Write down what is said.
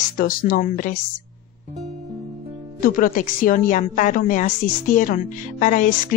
Estos nombres. Tu protección y amparo me asistieron para escribir.